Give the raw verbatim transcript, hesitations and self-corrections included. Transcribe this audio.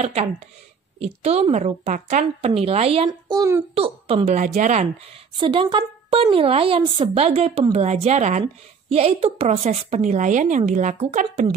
Itu merupakan penilaian untuk pembelajaran. Sedangkan penilaian sebagai pembelajaran yaitu proses penilaian yang dilakukan pendidik.